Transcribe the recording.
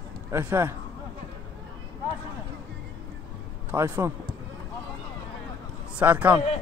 Efe. Tayfun. Serkan.